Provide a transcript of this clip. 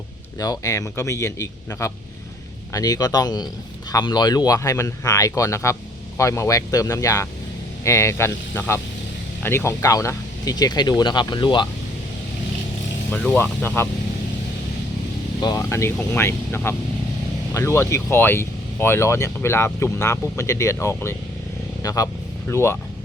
แล้วแอร์มันก็ไม่เย็นอีกนะครับ อันนี้ก็ต้องทำรอยรั่วให้มันหายก่อนนะครับ ค่อยมาแว็กเติมน้ำยาแอร์กันนะครับ อันนี้ของเก่านะที่เช็คให้ดูนะครับ มันรั่ว มันรั่วนะครับ ก็อันนี้ของใหม่นะครับ มันรั่วที่คอยล้อเนี่ยเวลาจุ่มน้ำปุ๊บมันจะเดือดออกเลยนะครับรั่ว